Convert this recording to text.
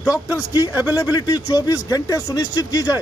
Doctors की availability 24 घंटे सुनिश्चित की जाए।